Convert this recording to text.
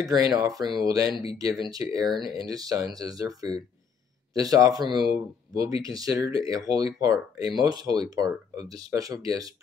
The grain offering will then be given to Aaron and his sons as their food. This offering will be considered a holy part, a most holy part of the special gifts.